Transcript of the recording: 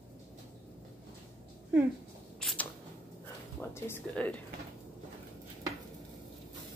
What tastes good?